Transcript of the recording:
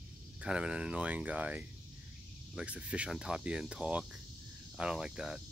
Kind of an annoying guy. Likes to fish on top of you and talk. I don't like that.